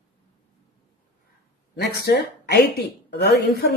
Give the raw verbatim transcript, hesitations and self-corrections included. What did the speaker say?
Next ID, அதாவது information.